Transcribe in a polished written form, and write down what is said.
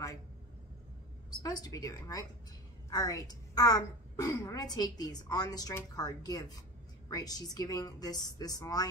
I'm supposed to be doing, right? All right. I'm going to take these on the strength card, give, right? She's giving this lion.